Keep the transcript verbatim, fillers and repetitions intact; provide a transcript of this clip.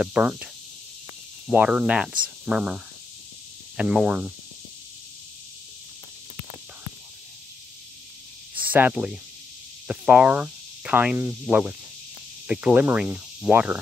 The burnt water gnats murmur and mourn. Sadly, the far kine bloweth, the glimmering water.